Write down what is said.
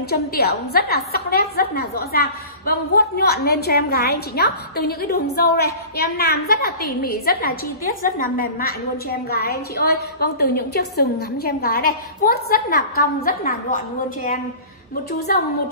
Châm tỉa cũng rất là sắc nét, rất là rõ ràng. Vâng, vuốt nhọn lên cho em gái anh chị nhá. Từ những cái đường râu này em làm rất là tỉ mỉ, rất là chi tiết, rất là mềm mại luôn cho em gái anh chị ơi. Vâng, từ những chiếc sừng ngắm cho em gái này, vuốt rất là cong, rất là nhọn luôn cho em. Một chú rồng, một.